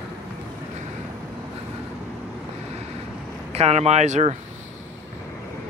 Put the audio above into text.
Economizer.